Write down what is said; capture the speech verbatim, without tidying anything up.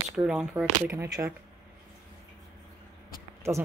Screwed on correctly, can I check? Doesn't.